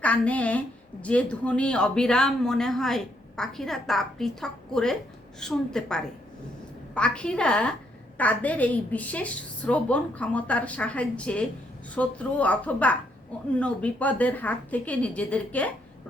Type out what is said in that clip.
কানে যে ধ্বনি অবিরাম মনে হয়, পাখিরা তা পৃথক করে শুনতে পারে। পাখিরা তাদের এই বিশেষ শ্রবণ ক্ষমতার সাহায্যে শত্রু অথবা অন্য বিপদের হাত থেকে নিজেদেরকে।